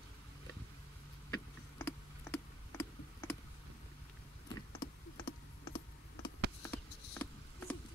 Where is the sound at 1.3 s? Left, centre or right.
Centre.